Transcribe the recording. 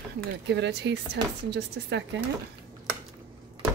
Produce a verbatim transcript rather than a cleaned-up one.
I'm gonna give it a taste test in just a second.